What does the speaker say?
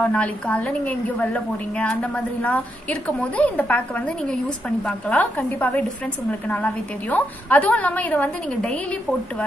நாளைக்கு காலைல நீங்கள் எங்கேயோ வெளில போகிறீங்க, அந்த மாதிரிலாம் இருக்கும் போது இந்த பேக் வந்து நீங்கள் யூஸ் பண்ணி பார்க்கலாம். கண்டிப்பாகவே டிஃப்ரென்ஸ் உங்களுக்கு நல்லாவே தெரியும். அதுவும் இல்லாமல் இதை வந்து நீங்கள் டெய்லி போட்டு